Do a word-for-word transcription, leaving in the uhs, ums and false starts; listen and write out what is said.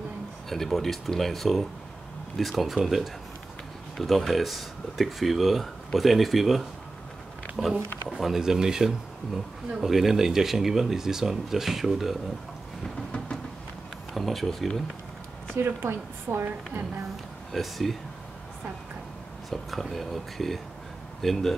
Antibodies, two lines. So this confirms that the dog has a tick fever. Was there any fever on, No. on examination? No. No. Okay, then the injection given is this one. Just show the uh, how much was given? zero point four milliliters. S C? Subcut. Subcut, yeah, okay. Then the